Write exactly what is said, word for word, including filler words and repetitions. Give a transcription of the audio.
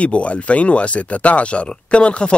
ألفين وستة عشر. كما انخفض.